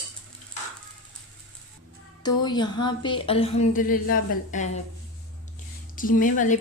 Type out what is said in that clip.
तो यहाँ पे अल्हम्दुलिल्लाह कीमे वाले।